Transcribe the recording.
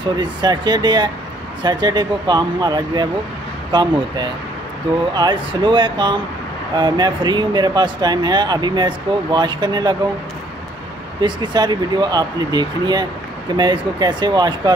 Sorry Saturday है, Saturday को काम हमारा जो है वो कम होता है। तो आज स्लो है काम, मैं फ्री हूँ, मेरे पास टाइम है। अभी मैं इसको वॉश करने लगा हूँ, तो इसकी सारी वीडियो आपने देखनी है कि मैं इसको कैसे वॉश कर।